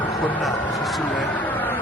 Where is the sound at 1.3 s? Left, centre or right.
Left.